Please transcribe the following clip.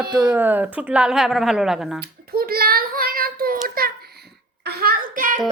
ঠুট লাল হয়, আবার ভালো লাগে না। ঠোঁট লাল হয় না তো, ওটা হালকা। তো।